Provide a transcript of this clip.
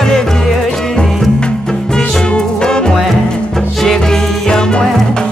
Virginie, ti chou mwen, chéri mwen.